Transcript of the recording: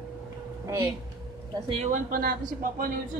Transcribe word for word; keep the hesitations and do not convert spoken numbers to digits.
Eh. Sasayawan pa natin si Papa Nelson.